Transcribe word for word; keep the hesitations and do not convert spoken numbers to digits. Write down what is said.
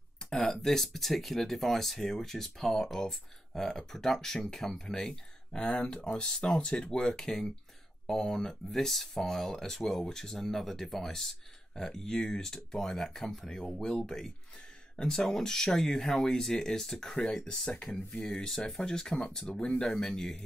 Uh, this particular device here, which is part of uh, a production company, and I've started working on this file as well, which is another device uh, used by that company, or will be. And so I want to show you how easy it is to create the second view. So if I just come up to the window menu